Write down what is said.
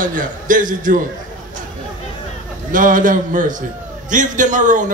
Yeah, Daisy Jones. Lord have mercy. Give them a round.